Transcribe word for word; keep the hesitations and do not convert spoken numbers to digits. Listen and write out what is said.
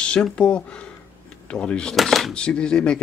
Simple, all these, see, they make